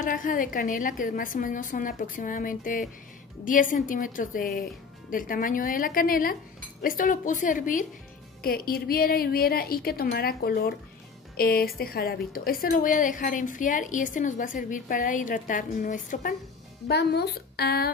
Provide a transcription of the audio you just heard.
Raja de canela, que más o menos son aproximadamente 10 centímetros del tamaño de la canela. Esto lo puse a hervir, que hirviera, hirviera y que tomara color este jarabito. Este lo voy a dejar enfriar y este nos va a servir para hidratar nuestro pan. Vamos a